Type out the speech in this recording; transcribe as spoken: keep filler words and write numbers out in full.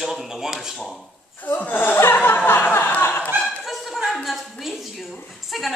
Sheldon the Wonder Schlong. First of all, I'm not with you. Second